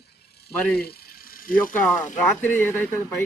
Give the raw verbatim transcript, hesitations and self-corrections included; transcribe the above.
మరి ఈ యొక్క రాత్రి ఏదైతే బైక్.